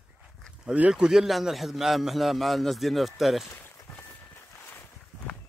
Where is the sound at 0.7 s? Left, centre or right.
Centre.